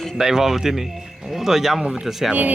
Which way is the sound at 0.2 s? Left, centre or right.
Centre.